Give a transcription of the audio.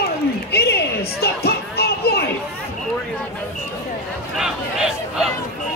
It is the Cup of Life.